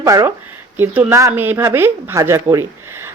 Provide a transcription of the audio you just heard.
পারো, কিন্তু না, আমি এইভাবেই ভাজা করি।